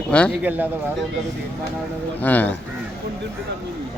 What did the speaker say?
ഏ? തീരുമാനമാണ്. ഏ.